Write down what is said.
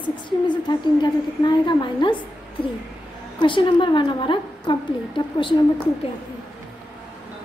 16 में से 13 गया तो कितना आएगा -3। क्वेश्चन नंबर 1 हमारा कंप्लीट। अब क्वेश्चन नंबर 2 पे आते हैं।